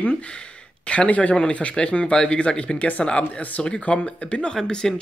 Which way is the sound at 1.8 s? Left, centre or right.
Left.